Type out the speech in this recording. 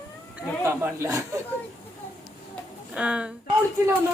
നിർത്താൻ പാടില്ല. ആ. വിളിച്ചില്ല.